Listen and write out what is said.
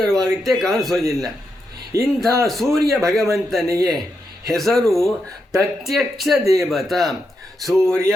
ಆಗುತ್ತೆ, ಕಾಣಿಸೋದಿಲ್ಲ. ಇಂಥ ಸೂರ್ಯ ಭಗವಂತನಿಗೆ ಹೆಸರು ಪ್ರತ್ಯಕ್ಷ ದೇವತ. ಸೂರ್ಯ.